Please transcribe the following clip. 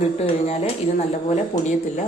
ഇട്ട് കഴിഞ്ഞാൽ ഇത് നല്ലപോലെ പൊടിയത്തില്ല.